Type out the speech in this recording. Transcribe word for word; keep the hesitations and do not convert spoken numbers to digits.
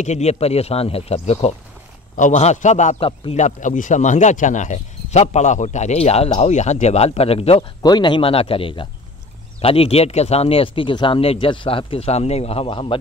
के लिए परेशान है सब। देखो, और वहाँ सब आपका पीला, अब इसका महंगा चना है, सब पड़ा होता है। अरे यार लाओ यहाँ दीवार पर रख दो, कोई नहीं मना करेगा। खाली गेट के सामने, एसपी के सामने, जज साहब के सामने, वहाँ वहाँ मत।